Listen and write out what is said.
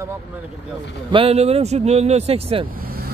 Mana nomerim shu 0080.